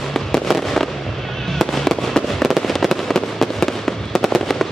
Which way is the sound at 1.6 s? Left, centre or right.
Centre.